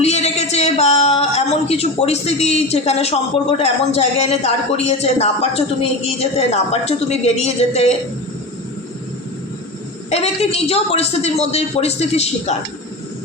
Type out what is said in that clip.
ঝুলিয়ে রেখেছে বা এমন কিছু পরিস্থিতি যেখানে সম্পর্কটা এমন জায়গায় এনে দাঁড় করিয়েছে, না পারছো তুমি এগিয়ে যেতে, না পারছো তুমি বেরিয়ে যেতে। এই ব্যক্তি নিজেও পরিস্থিতির মধ্যে পরিস্থিতির শিকার।